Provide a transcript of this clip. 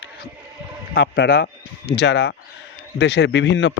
আপনারা যারা দেশের বিভিন্ন